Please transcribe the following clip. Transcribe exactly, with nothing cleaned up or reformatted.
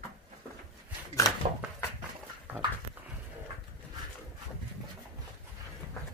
Đây.